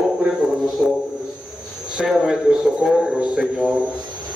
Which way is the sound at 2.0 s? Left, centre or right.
Centre.